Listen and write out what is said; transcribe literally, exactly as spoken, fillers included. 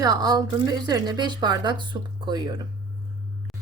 Aldım ve üzerine beş bardak su koyuyorum.